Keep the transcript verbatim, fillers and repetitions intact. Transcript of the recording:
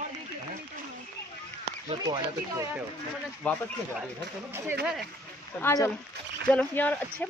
ये कोआला तो छोटे होते हैं। वापस क्यों जा रही हो? इधर चलो। अच्छा इधर है, आ जाओ। चलो चलो यार अच्छे।